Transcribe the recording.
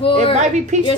It might be peach.